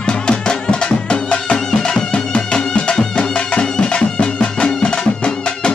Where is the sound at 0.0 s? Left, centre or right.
Left.